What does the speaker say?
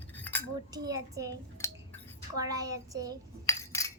বটি আছে, কড়াই আছে।